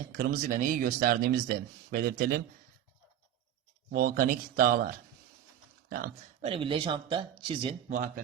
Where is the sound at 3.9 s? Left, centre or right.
Right.